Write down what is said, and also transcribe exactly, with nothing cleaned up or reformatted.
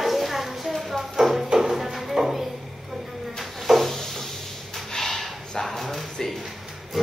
สวัสดีค่ะหนูชื่อปอค่ะวันนี้หนูจะมาเล่นเพลงคนทางน้ำค่ะ สามสี่